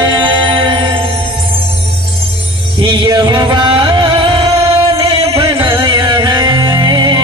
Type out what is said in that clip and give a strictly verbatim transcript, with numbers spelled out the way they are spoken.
यहोवा ने बनाया है।